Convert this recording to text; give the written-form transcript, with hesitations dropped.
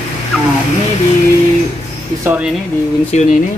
Nah, ini di visornya ini, di windshieldnya ini.